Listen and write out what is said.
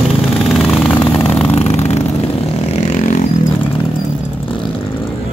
(no speech)